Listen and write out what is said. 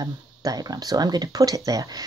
diagram. So I'm going to put it there.